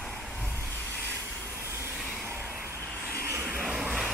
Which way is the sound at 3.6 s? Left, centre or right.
Centre.